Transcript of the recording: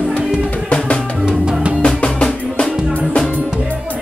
(no speech)